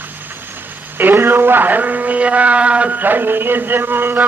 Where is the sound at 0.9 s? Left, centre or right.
Right.